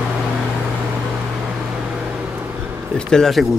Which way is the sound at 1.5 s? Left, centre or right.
Centre.